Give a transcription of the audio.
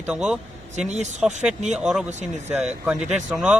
Tongo chini i software ni oro bo chini je candidates rokno.